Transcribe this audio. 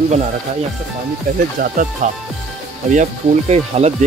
बना रखा है, यहाँ से पानी पहले जाता था, अब यहाँ पुल की हालत देख।